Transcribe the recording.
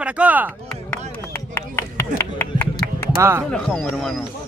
Para Coa. Va. Hermano.